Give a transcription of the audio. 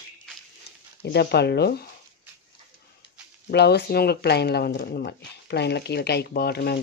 இதை பல்லு. ப்ளவுஸுமே உங்களுக்கு ப்ளைனில் வந்துடும். இந்த மாதிரி ப்ளைனில் கீழே கைக்கு பார்டருமே.